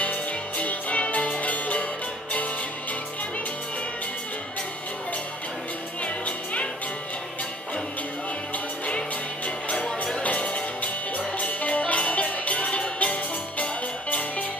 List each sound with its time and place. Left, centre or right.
0.0 s music: left
6.0 s music: left
9.8 s music: centre
10.2 s music: left